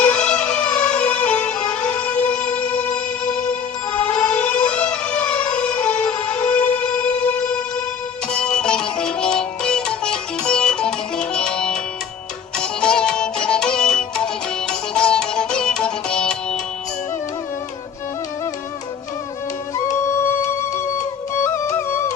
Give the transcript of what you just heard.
(no speech)